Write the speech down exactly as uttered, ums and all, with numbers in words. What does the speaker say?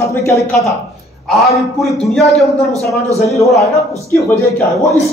में क्या लिखा था। आज पूरी दुनिया के अंदर मुसलमान जो जलील हो रहा है ना, उसकी वजह क्या है? वो इस।